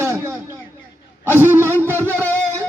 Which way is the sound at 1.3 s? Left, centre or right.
Right.